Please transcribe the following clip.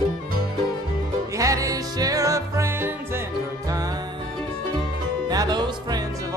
He had his share of friends and good times. Now those friends have